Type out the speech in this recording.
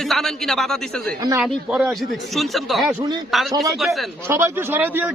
জানেন কিনা বাধা দিছে যে? না, আমি পরে আসি দেখছি। শুনছেন তো? হ্যাঁ, শুনি। তাদের কিছু সবাইকে করছেন? সবাইকে সরাই দিয়ে।